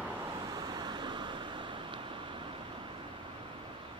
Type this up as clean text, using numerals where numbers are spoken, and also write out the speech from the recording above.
(no speech)